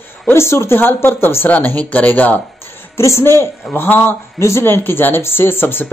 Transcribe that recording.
और इस सूरत हाल पर तबसरा नहीं करेगा। क्रिस ने वहां न्यूजीलैंड की जानिब से सबसे।